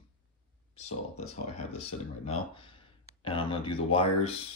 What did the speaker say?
So that's how I have this sitting right now. And I'm gonna do the wires.